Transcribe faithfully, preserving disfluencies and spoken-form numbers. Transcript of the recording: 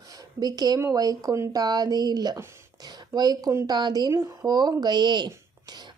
Became Vaikunthadheen Vaikunthadheen हो गए.